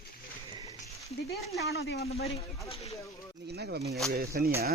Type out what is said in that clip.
திடீர்னு ஞானோதயம் வந்த மாதிரி. இன்னைக்கு என்ன கிழமைங்க? சனியா?